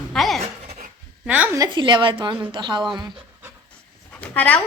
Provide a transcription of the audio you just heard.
હાલે ને? નામ નથી લેવાતું આનું તો હાવ આમ. હારે આવું.